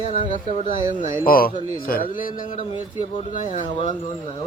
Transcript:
நான் கஷ்டப்பட்டு தான் இருந்தேன் இல்லைன்னு சொல்லி அதுல இருந்து எங்கட முயற்சியை போட்டு தான் நாங்கள் வளர்ந்து வந்தோம்.